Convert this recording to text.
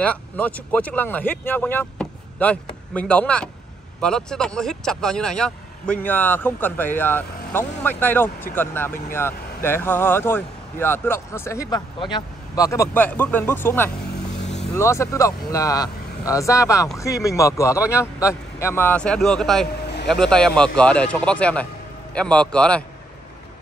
Nó có chức năng là hít nhá các bác nhá. Đây, mình đóng lại và nó sẽ động nó hít chặt vào như này nhá. Mình không cần phải đóng mạnh tay đâu, chỉ cần là mình để hờ hờ thôi thì tự động nó sẽ hít vào các bác nhá. Và cái bậc bệ bước lên bước xuống này nó sẽ tự động là ra vào khi mình mở cửa các bác nhá. Đây, em sẽ đưa cái tay, em đưa tay em mở cửa để cho các bác xem này. Em mở cửa này.